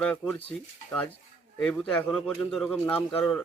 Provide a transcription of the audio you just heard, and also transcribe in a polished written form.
করছি কাজ, এই বুথে এখনও পর্যন্ত এরকম নাম কারোর।